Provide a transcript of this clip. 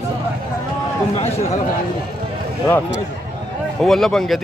رافي. هو اللبن قديم.